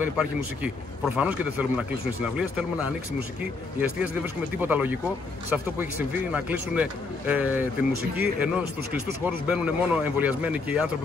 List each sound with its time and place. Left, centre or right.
0.0 s speech: centre
4.6 s speech: centre